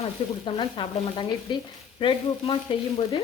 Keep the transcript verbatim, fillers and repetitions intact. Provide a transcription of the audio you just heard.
வச்சு கொடுத்தோம்னா சாப்பிட மாட்டாங்க. இப்படி ப்ரெட் உப்புமா செய்யும்போது.